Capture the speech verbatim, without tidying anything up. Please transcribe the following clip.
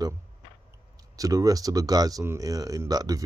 Them, to the rest of the guys in, in, in that division.